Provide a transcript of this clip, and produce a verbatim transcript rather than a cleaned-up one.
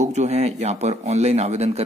जो हैं यहाँ पर ऑनलाइन आवेदन कर।